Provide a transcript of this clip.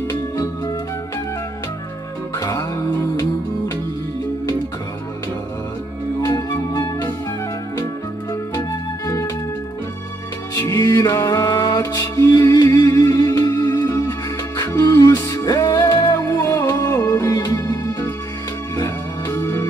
가을인가요? 지나친 그 세월이.